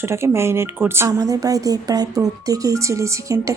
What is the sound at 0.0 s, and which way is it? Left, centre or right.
A woman's voice, right.